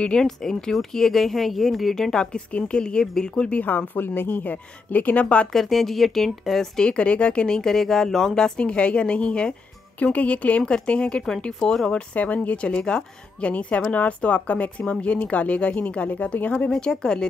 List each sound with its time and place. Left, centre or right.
0.0 s speech: centre
3.6 s a woman's voice: left
5.2 s speech: left
5.5 s speech: centre
6.8 s speech: left
11.9 s speech: left
16.7 s speech: centre